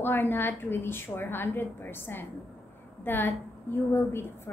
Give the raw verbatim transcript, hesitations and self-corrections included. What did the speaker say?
Are not really sure one hundred percent that you will be the